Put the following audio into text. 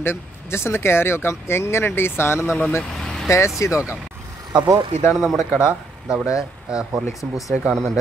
Just ഒന്ന് കയറി നോക്കാം എങ്ങനെയുണ്ട് ഈ സാധനം എന്നുള്ളതൊന്ന് ടേസ്റ്റ് ചെയ്ത് നോക്കാം. അപ്പോൾ ഇതാണ് നമ്മുടെ കട. ഇതവിടെ ഹോർലിക്സും ബൂസ്റ്റൊക്കെ കാണുന്നുണ്ട്.